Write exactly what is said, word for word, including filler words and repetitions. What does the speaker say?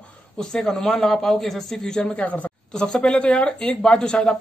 उससे एक अनुमान लगा पाओ कि S S C future में क्या कर सकते। तो सबसे पहले तो यार एक बात जो शायद आप।